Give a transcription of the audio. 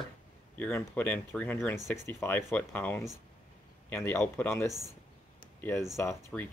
You're going to put in 365 foot-pounds, and the output on this is 3